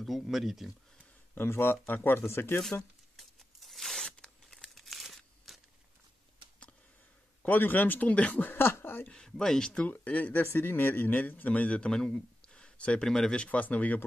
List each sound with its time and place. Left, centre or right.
0.0 s speech: centre
1.3 s speech: left
3.2 s tearing: centre
7.4 s speech: left
8.1 s a man's voice: left
8.4 s speech: left
9.1 s speech: centre
10.0 s a man's voice: left
10.4 s a man's voice: left; by 13.1 s centre
13.1 s speech: centre
13.4 s a man's voice: left